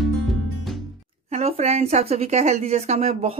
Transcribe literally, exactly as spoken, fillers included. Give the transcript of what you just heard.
Hello friends, आप सभी का हेल्दी चस्का में बहुत।